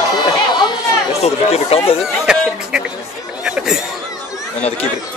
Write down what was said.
Hij stond de verkeerde kant, hè. En naar de keeper.